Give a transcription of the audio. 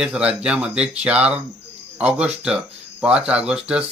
राज्यामध्ये 4 August, 5 August.